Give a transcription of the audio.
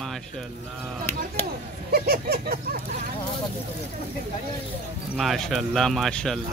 माशाअल्लाह माशाअल्लाह माशाअल्लाह।